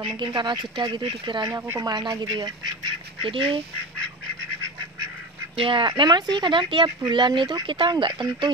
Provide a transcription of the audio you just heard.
Mungkin karena jeda gitu dikiranya aku kemana gitu ya. Jadi ya memang sih kadang tiap bulan itu kita nggak tentu.